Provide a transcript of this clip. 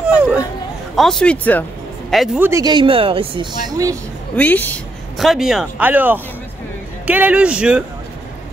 Ensuite, êtes-vous des gamers ici? Oui. Oui? Très bien. Alors, quel est le jeu?